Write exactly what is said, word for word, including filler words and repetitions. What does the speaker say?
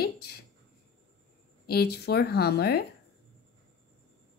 H, H for hammer.